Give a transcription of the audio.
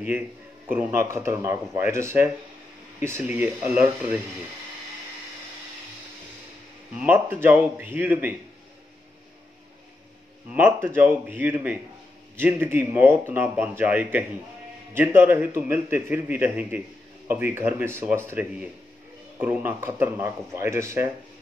Corona खतरनाक virus है, इसलिए अलर्ट रहिए। मत जाओ भीड़ में, मत जाओ भीड़ में, जिंदगी मौत ना बन जाए कहीं। जिंदा रहे तो मिलते फिर भी रहेंगे, अभी घर में स्वस्थ रहिए। कोरोना खतरनाक वायरस है।